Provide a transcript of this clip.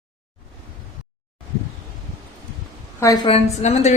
hi friends, நம்ம இந்த